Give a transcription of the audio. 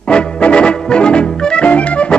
(no speech)